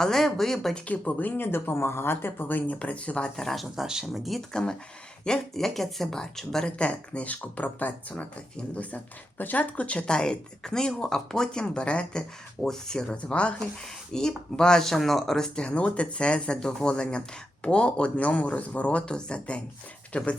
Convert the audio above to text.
Але ви, батьки, повинні допомагати, повинні працювати разом з вашими дітками. Як я це бачу, берете книжку про Петсона та Фіндуса, спочатку читаєте книгу, а потім берете ось ці розваги і бажано розтягнути це задоволення по одному розвороту за день, щоб